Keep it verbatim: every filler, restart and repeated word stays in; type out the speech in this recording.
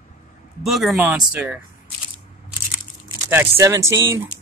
Booger Monster. Pack seventeen.